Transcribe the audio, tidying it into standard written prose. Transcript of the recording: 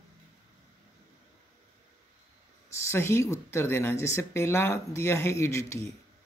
सही उत्तर देना। जैसे पहला दिया है EDTA।